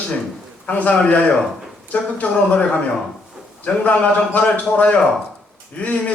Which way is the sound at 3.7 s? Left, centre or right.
Left.